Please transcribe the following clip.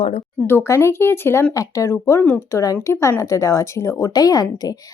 দোকানে গিয়েছিলাম একটা রূপোর মুক্তোর আংটি বানাতে দেওয়া ছিল, ওটাই আনতে।